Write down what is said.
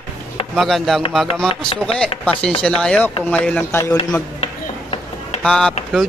Magandang umaga mga kasuke. Pasensya na kayo kung ngayon lang tayo ulit mag-upload.